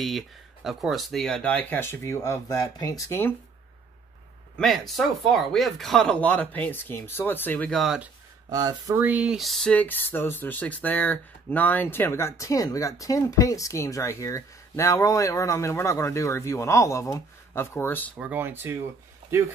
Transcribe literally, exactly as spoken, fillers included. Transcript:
The, of course, the uh, die-cast review of that paint scheme. Man, so far, we have got a lot of paint schemes. So let's see, we got uh, three, six, those there's six there, nine, ten. We got ten. We got ten paint schemes right here. Now, we're only, we're not, I mean, we're not gonna do a review on all of them, of course. We're going to do